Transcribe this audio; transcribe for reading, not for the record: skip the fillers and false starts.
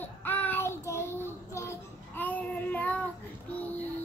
I J K L M N O P.